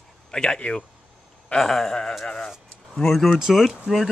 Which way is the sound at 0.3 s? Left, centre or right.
Centre.